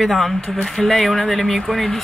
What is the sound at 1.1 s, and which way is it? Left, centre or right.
Speech, left.